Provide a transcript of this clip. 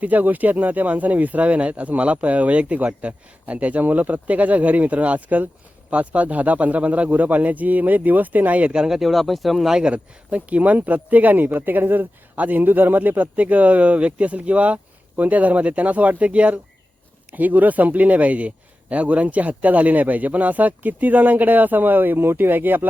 ज्या गोष्टी आहेत ना, त्या माणसाने विसराव्या नाहीत असं मला वैयक्तिक वाटतं. आणि त्याच्यामुळं प्रत्येकाच्या घरी मित्रांनो आजकाल 5-5, 10-10, 15-15 गुरं पाळण्याची म्हणजे दिवस ते नाही आहेत, कारण का तेवढं आपण श्रम नाही करत. पण किमान प्रत्येकाने प्रत्येकाने जर आज हिंदू धर्मातले प्रत्येक व्यक्ती असेल किंवा कोणत्या धर्मातले, त्यांना असं वाटतं की यार ही गुरं संपली नाही पाहिजे, या गुरांची हत्या झाली नाही पाहिजे. पण असा किती जणांकडे असा मोटिव्ह आहे की आपला.